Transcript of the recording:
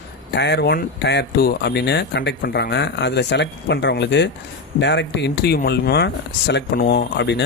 Tyre 1, tyre 2 அப்படின்னு conduct பண்ணுறாங்க. அதில் செலக்ட் பண்ணுறவங்களுக்கு டைரக்ட் இன்டர்வியூ மூலிமா செலக்ட் பண்ணுவோம் அப்படின்னு.